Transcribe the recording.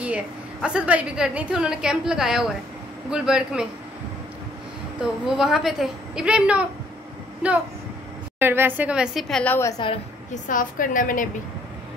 है। असद भाई भी करनी थी, उन्होंने कैंप लगाया हुआ है गुलबर्ग में, तो वो वहाँ पे थे। इब्राहिम नो नो, वैसे का वैसे ही फैला हुआ है सारा, ये साफ़ करना है मैंने अभी।